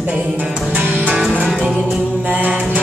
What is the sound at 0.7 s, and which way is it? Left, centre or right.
Music, right.